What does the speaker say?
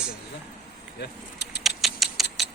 Gel.